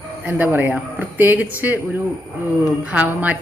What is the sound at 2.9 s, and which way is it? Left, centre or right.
Speech, right.